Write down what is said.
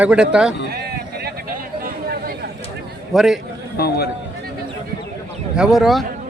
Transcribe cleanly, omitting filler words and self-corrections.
ಗುಡೆತ್ತ worry. ಹಾಂ, worry. ಯಾವೂರು?